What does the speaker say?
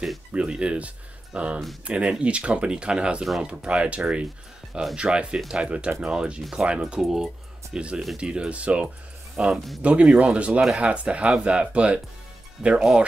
Fit really is. And then each company kind of has their own proprietary dry fit type of technology. Climacool is Adidas. So don't get me wrong, there's a lot of hats that have that, but they're all